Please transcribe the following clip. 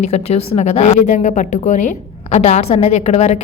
ఇక్కడ చూస్తున్నా కదా, ఏ విధంగా పట్టుకొని ఆ డాట్స్ అనేది ఎక్కడి వరకు.